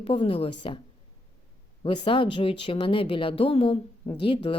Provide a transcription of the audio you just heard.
Виповнилося. Висаджуючи мене біля дому, дід.